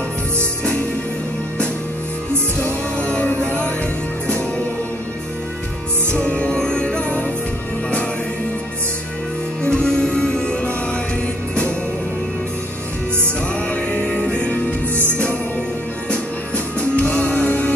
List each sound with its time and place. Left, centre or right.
2.6 s music: left
6.1 s music: centre
9.6 s music: centre
13.7 s music: left
16.1 s music: left